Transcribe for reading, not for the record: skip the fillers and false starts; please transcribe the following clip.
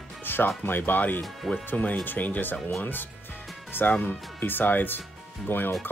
shock my body with too many changes at once. So I'm, besides going all